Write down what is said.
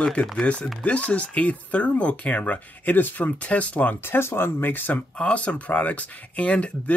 Look at this. This is a thermal camera. It is from Teslong. Teslong makes some awesome products, and